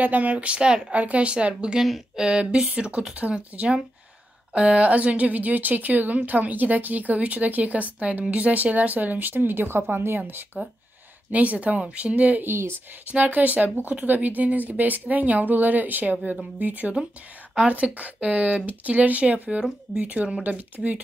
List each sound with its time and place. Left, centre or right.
0.0 s speech: right
0.9 s a woman's voice: right
11.3 s speech: right
12.4 s speech: right
13.0 s a woman's voice: right; by 20.1 s centre
20.4 s a woman's voice: right